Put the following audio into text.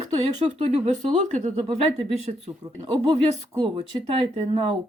Якщо хто любить солодке, то додавайте більше цукру. Обов'язково читайте на